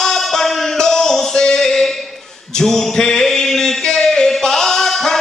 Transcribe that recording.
पंडों से, झूठे इनके पाखंड।